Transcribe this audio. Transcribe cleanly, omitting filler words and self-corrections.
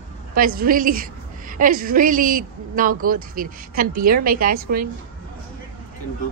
But it's really not good. Can beer make ice cream? Can.